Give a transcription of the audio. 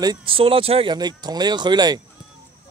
你 shoulder check 人哋同你嘅距離。